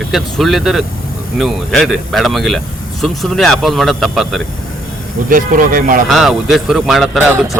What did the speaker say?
ಯಾಕೆ ಸುಳ್ಳಿದ್ರೆ ನೀವು ಹೇಳ್ರಿ, ಬೇಡ ಮಂಗಿಲ್ಲ. ಸುಮ್ಮನೆ ಅಪೋಸ್ ಮಾಡೋದು ತಪ್ಪತ್ತರಿ. ಉದ್ದೇಶಪೂರ್ವಕವಾಗಿ ಮಾಡ. ಹಾಂ, ಉದ್ದೇಶಪೂರ್ವಕ ಮಾಡತ್ತಾರ ಅದು.